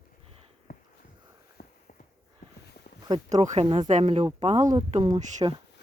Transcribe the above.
Хоч трохи на землю впало, тому що